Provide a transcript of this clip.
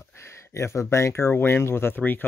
If a banker wins with a 3